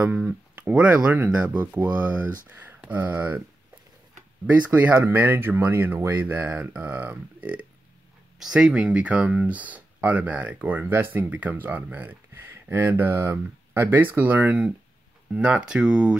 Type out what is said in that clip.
What I learned in that book was basically how to manage your money in a way that saving becomes automatic or investing becomes automatic. And I basically learned not to